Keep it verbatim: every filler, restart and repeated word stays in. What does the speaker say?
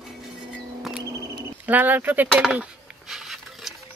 লাল আলুটা কেটে নি।